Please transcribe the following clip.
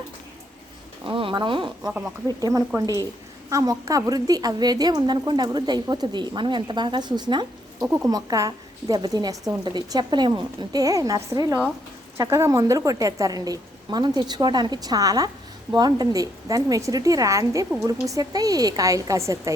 మనం ఒక మొక్క పెట్టామనుకోండి, ఆ మొక్క అభివృద్ధి అవ్వేదే ఉందనుకోండి, అభివృద్ధి అయిపోతుంది. మనం ఎంత బాగా చూసినా ఒక్కొక్క మొక్క దెబ్బతినేస్తూ ఉంటుంది, చెప్పలేము. అంటే నర్సరీలో చక్కగా మందులు కొట్టేస్తారండి, మనం తెచ్చుకోవడానికి చాలా బాగుంటుంది. దానికి మెచ్యూరిటీ రాందే పువ్వులు పూసేస్తాయి, కాయలు కాసేస్తాయి.